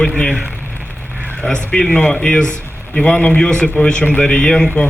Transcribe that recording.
Сьогодні спільно із Іваном Йосиповичем Дарієнко.